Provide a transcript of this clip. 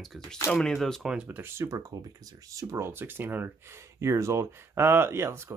Because there's so many of those coins, but they're super cool because they're super old, 1,600 years old. Yeah, let's go.